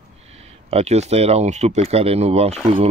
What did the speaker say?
Acesta era un stup pe care nu v-am spus, nu.